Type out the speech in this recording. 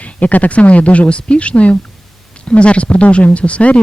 Яка так само є дуже успішною. Ми зараз продовжуємо цю серію.